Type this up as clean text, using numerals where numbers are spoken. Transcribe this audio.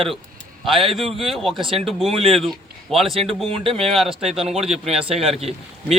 ఆ ఐదుగురికి ఒక సెంటు భూమి లేదు. వాళ్ళ సెంటు భూమి ఉంటే మేమే అరెస్ట్ అవుతామని కూడా చెప్పినాం ఎస్ఐ గారికి. మీ.